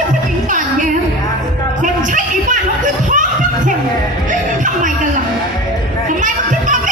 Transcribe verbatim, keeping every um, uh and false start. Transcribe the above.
คุณหญิงบานแย้ม คนใช้ในบ้านของกูท้องทั้งคน ทำไมกันล่ะ ทำไมมึงถึงบอกไม่